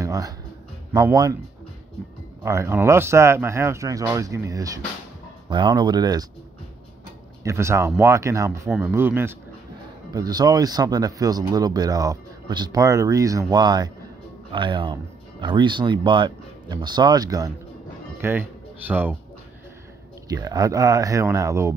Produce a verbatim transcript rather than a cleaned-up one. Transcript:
My one, all right, on the left side, my hamstrings always give me an issue. Like, I don't know what it is. If it's how I'm walking, how I'm performing movements, but there's always something that feels a little bit off, which is part of the reason why I, um, I recently bought a massage gun. Okay, so yeah, I, I hit on that a little